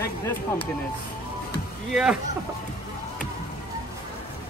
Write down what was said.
Big this pumpkin is. Yeah.